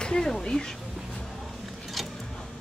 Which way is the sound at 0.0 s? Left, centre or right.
Centre.